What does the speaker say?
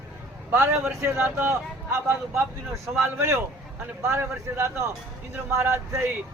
12 વર્ષે જાતો આ બાજુ બાપજીનો સવાલ મળ્યો અને 12 વર્ષે જાતો ઇન્દ્ર મહારાજ થઈ.